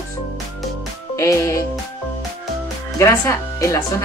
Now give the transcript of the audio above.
Grasa en la zona.